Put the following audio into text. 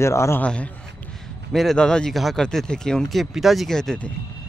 नज़र आ रहा है। मेरे दादाजी कहा करते थे कि उनके पिताजी कहते थे।